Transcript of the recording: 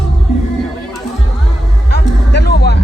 เอ้าจะรู้ว่า